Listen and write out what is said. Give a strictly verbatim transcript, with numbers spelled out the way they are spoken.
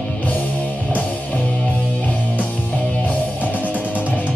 (no speech)